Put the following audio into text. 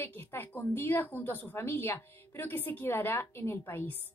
Que está escondida junto a su familia, pero que se quedará en el país.